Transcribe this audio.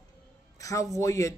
Ha voyɛ.